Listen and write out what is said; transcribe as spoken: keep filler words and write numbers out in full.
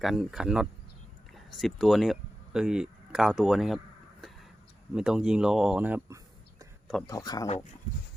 การขันน็อต สิบตัวนี้เอ้ยเก้าตัวนี้ครับ ไม่ต้องยิงล้อออกนะครับ ถอดถอดข้างออก